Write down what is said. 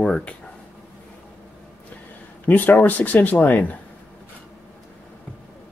Work. New Star Wars 6-inch line.